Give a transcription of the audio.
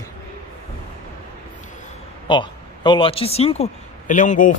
Ó, é o lote 5, ele é um Golf.